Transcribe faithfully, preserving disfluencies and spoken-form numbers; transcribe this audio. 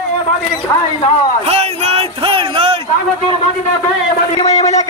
ঠাই নাই, ঠাই নাই।